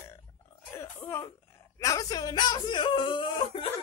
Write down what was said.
Nafsu, nafsu.